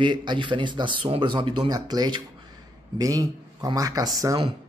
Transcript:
A diferença das sombras, um abdômen atlético, bem com a marcação.